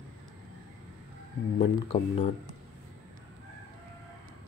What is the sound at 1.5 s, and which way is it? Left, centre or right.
Speech, centre.